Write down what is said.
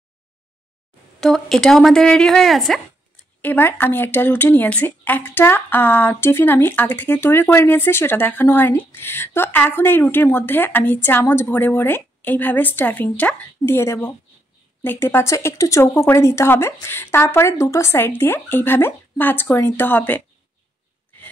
তো এটাও আমাদের রেডি হয়ে গেছে। এবার আমি একটা রুটি নিয়েছি, একটা টিফিন আমি আগে থেকে তৈরি করে নিয়েছি, সেটা দেখানো হয়নি। তো এখন এই রুটির মধ্যে আমি চামচ ভরে ভরে এইভাবে স্টাফিংটা দিয়ে দেব। দেখতে পাচ্ছ একটু চৌকো করে দিতে হবে, তারপরে দুটো সাইড দিয়ে এইভাবে ভাঁজ করে নিতে হবে।